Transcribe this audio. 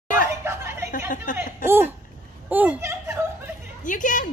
Oh my God, I can't do it. Oh. You can.